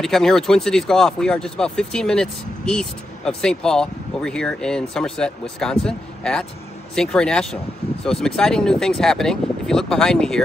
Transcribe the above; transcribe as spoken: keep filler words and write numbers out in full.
Kevin here with Twin Cities Golf. We are just about fifteen minutes east of Saint Paul over here in Somerset, Wisconsin at Saint Croix National. So some exciting new things happening. If you look behind me here,